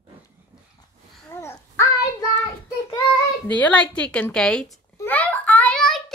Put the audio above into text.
I like chicken. Do you like chicken, Kate? No, I like.